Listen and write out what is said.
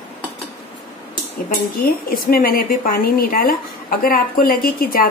ये बन गई है। इसमें मैंने अभी पानी नहीं डाला। अगर आपको लगे कि ज़्यादा